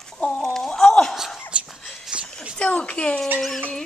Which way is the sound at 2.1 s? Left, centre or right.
Right.